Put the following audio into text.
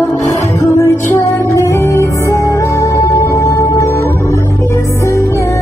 陪着你走，一生。